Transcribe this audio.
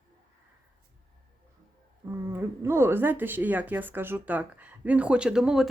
Ну, знаєте, як я скажу так, він хоче домовитися.